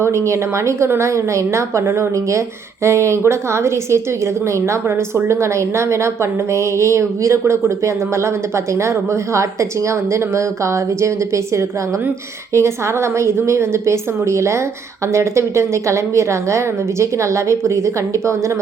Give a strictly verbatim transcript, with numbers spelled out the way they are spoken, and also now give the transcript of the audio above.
நீங்கள் என்னை மன்னிக்கணும்னா நான் என்ன பண்ணணும்? நீங்கள் என் கூட காவேரியை சேர்த்து வைக்கிறதுக்கு நான் என்ன பண்ணணும் சொல்லுங்கள். நான் என்ன வேணால் பண்ணுவேன், ஏன் என் உயிரை கூட கொடுப்பேன். அந்த மாதிரிலாம் வந்து பார்த்திங்கன்னா ரொம்பவே ஹார்ட் டச்சிங்காக வந்து நம்ம கா விஜய் வந்து பேசியிருக்கிறாங்க. எங்கள் சாரதாம்மா எதுவுமே வந்து பேச முடியலை. அந்த இடத்த விட்டு வந்து கிளம்பிடுறாங்க. நம்ம விஜய்க்கு நல்லாவே புரியுது, கண்டிப்பாக வந்து நம்ம.